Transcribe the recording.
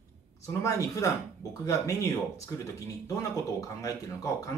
その前に、普段僕がメニューを作るときにどんなことを考えているのかを簡